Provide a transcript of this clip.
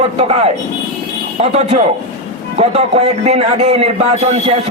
উপত্যকায়। অথচ গত কয়েকদিন আগে নির্বাচন শেষ।